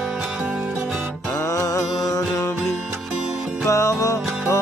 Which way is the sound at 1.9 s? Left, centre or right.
Left.